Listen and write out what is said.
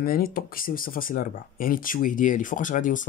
Tau كيساوي 0.4، يعني التشويه ديالي فوقاش غادي يوصل؟